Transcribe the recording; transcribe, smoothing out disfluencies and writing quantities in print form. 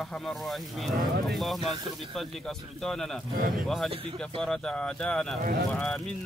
أرحم الراحمين. اللهم انصر بفضلك سلطاننا وأهلك كفرة أعداءنا وآمنا.